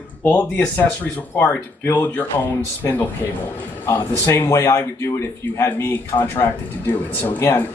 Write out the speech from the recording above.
All of the accessories required to build your own spindle cable, the same way I would do it if you had me contracted to do it. So again,